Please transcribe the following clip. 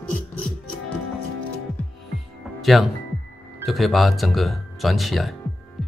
这样就可以把它整个转起来。